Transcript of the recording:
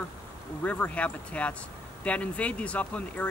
River habitats that invade these upland areas.